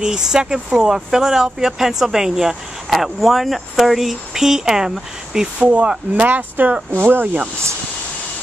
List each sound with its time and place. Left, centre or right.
0.0 s speech: centre
5.6 s speech: right
6.3 s speech: right